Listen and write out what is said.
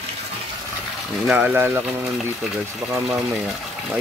Ang inaalala ko naman dito guys, baka mamaya.